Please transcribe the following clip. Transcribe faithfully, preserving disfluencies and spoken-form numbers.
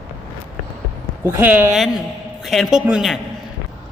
กูแค้นแค้นพวกมึงอ่ะ